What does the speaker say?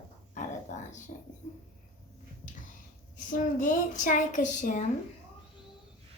Arada şöyle. Şimdi çay kaşığım.